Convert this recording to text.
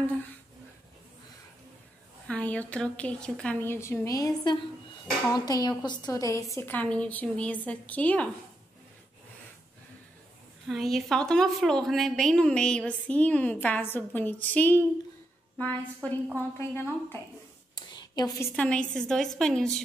Aí eu troquei aqui o caminho de mesa. Ontem eu costurei esse caminho de mesa aqui, ó. Aí falta uma flor, né? Bem no meio, assim, um vaso bonitinho. Mas por enquanto ainda não tem. Eu fiz também esses dois paninhos de